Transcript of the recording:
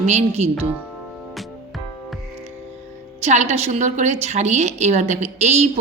Main কিন্তু। ছালটা সুন্দর করে ছাড়িয়ে এবার দেখো এই।